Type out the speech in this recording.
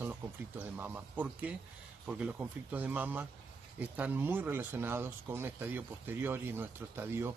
Son los conflictos de mama. ¿Por qué? Porque los conflictos de mama están muy relacionados con un estadio posterior y nuestro estadio.